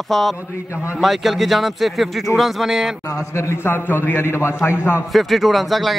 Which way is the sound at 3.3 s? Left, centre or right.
Left.